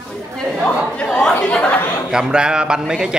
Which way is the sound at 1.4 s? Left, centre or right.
Centre.